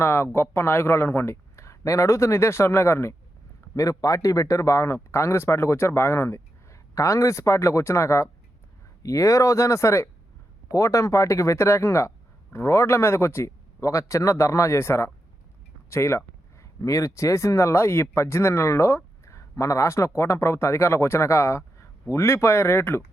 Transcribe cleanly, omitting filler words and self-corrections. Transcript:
గొప్ప నాయకురాలు అనుకోండి. నేను అడుగుతున్న ఇదే షర్మిల గారిని, మీరు పార్టీ పెట్టారు బాగానే, కాంగ్రెస్ పార్టీలోకి వచ్చారు బాగానే ఉంది. కాంగ్రెస్ పార్టీలోకి వచ్చినాక ఏ రోజైనా సరే కూటమి పార్టీకి వ్యతిరేకంగా రోడ్ల మీదకి వచ్చి ఒక చిన్న ధర్నా చేశారా? చేయలే. మీరు చేసిందల్లా ఈ 18 నెలల్లో మన రాష్ట్రంలో కూటమి ప్రభుత్వం అధికారంలోకి వచ్చినాక ఉల్లిపాయ రేట్లు.